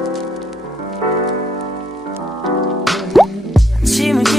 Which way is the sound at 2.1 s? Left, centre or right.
Centre.